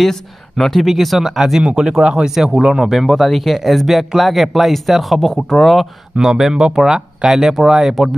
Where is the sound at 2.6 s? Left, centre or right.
Right.